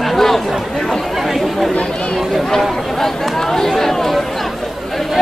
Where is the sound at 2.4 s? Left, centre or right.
Centre.